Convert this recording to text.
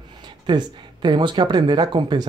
Entonces, tenemos que aprender a compensar.